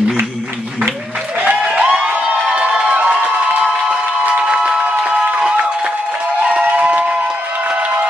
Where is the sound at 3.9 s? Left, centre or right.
Right.